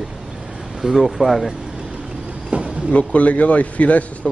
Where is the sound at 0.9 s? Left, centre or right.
Centre.